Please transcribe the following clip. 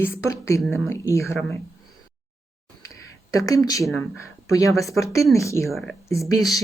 Спортивними іграми. Таким чином, поява спортивних ігор збільшення.